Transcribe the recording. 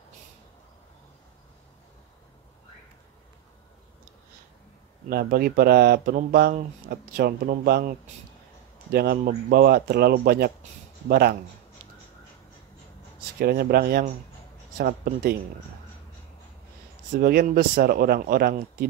Nah, bagi para penumpang atau calon penumpang, jangan membawa terlalu banyak barang. Sekiranya barang yang sangat penting. Sebagian besar orang-orang tidak.